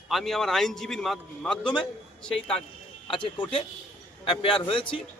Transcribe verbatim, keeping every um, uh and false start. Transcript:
আমি আমার আইনজীবীর মাধ্যমে সেই তার আছে কোর্টে অ্যাপেয়ার হয়েছি।